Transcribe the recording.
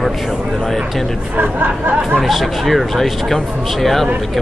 Art Show that I attended for 26 years. I used to come from Seattle to come.